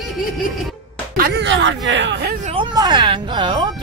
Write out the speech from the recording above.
안녕하세요. 헬스 엄마인가요?